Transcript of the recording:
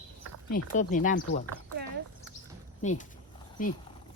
นี่ต้นนี่น้ำท่วม นี่ นี่